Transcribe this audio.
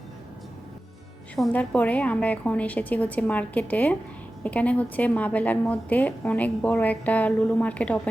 সন্ধ্যার পরে আমরা এখন এসেছি হচ্ছে মার্কেটে। এখানে হচ্ছে মাবেলার মধ্যে অনেক বড় একটা লুলু মার্কেট ওপেন।